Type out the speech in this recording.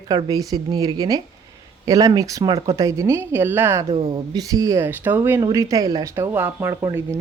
ಕಾಳು ಬೇಯಿಸಿದ ನೀರಿಗೇ ಎಲ್ಲ ಮಿಕ್ಸ್ ಮಾಡ್ಕೊತಾ ಇದ್ದೀನಿ. ಎಲ್ಲ ಅದು ಬಿಸಿ, ಸ್ಟವ್ ಏನು ಉರಿತಾ ಇಲ್ಲ, ಸ್ಟವ್ ಆಫ್ ಮಾಡ್ಕೊಂಡಿದ್ದೀನಿ.